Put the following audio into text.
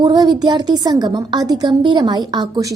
പൂർവ്വ വിദ്യാർത്ഥി സംഗമം അതിഗംഭീരമായി ആഘോഷിച്ചു.